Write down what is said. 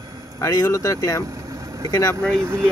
আর এই হলো তার ক্ল্যাম্প, এখানে আপনারা ইজিলি।